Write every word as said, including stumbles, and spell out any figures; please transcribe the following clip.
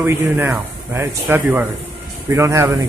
Do we do now, right? It's February. We don't have an